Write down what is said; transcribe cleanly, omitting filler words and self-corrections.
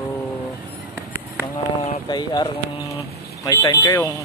So, mga KR, kung may time kayo,